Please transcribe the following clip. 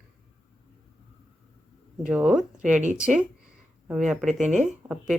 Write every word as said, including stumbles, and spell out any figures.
જો, રેડી છે. હવે આપણે તેને અપ્પે.